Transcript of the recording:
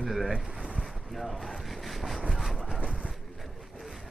Today. No, actually, that's not what happened.